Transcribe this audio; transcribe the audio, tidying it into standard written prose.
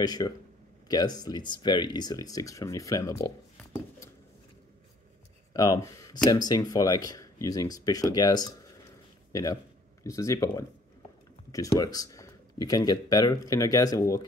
Pressure gas leaks very easily, it's extremely flammable. Same thing for like using special gas, you know, use the Zyppah one, it just works. You can get better, cleaner gas, it will work.